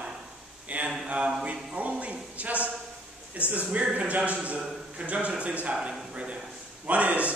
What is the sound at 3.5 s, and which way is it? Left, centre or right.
A man's voice, right.